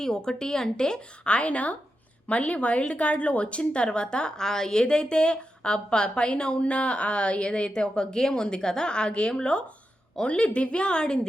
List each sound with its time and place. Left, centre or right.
0.0 s speech: centre
1.2 s a woman's voice: left